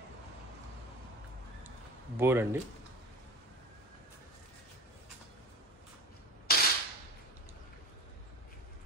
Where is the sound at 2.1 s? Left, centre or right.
Centre.